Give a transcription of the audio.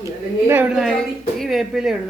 ഇത് എവിടുന്നാ ഈ വേപ്പില? എവിടുന്നാ?